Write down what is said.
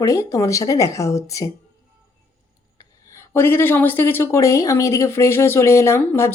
তোমাদের সাথে দেখা হচ্ছে। ওদিকে তো সমস্ত কিছু করেই আমি এদিকে ফ্রেশ হয়ে চলে এলাম। ভাবছি।